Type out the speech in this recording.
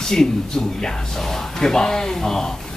信主耶稣啊，对无？哦。